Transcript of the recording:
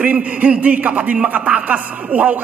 Hindi ka pa din makatakas. Uhaw.